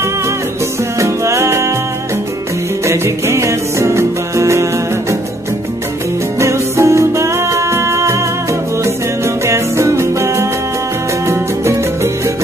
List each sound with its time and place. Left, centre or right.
0.9 s music: right
2.8 s music: right
6.4 s music: right